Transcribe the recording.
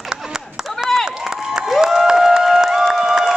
Toby!